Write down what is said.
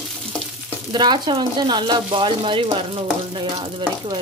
திராட்சை வந்து நல்லா பால் மாதிரி வரணும், உருண்டையாக, அது வரைக்கும்.